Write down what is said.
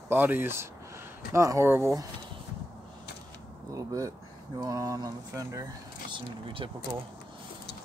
Body's not horrible. A little bit going on on the fender. Seems to be typical.